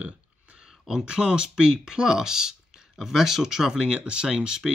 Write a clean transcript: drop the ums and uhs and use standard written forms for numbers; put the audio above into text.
On Class B plus, a vessel travelling at the same speed